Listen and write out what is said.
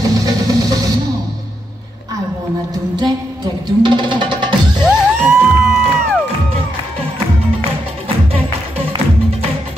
No, I wanna doom tek tek doom tek.